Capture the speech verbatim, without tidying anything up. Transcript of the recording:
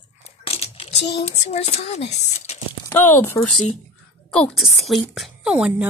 James, where's Thomas? Oh, Percy, go to sleep. No one knows.